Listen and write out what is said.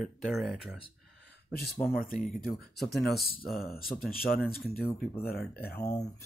Their address. But just one more thing you can do. Something else, something shut-ins can do. People that are at home.